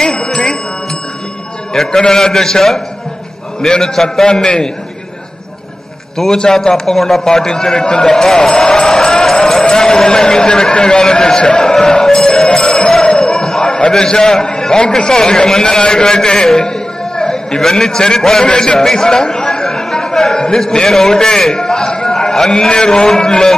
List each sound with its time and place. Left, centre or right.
0.0 s jingle bell: left
1.9 s a man's voice: left
3.8 s a man's voice: centre
4.3 s a man's voice: left
6.5 s a man's voice: centre
11.8 s music: left
13.0 s a sound: left
13.8 s a man's voice: left
16.0 s a sound: left
17.6 s a man's voice: centre
18.4 s a sound: left
20.4 s a man's voice: centre
22.7 s a man's voice: left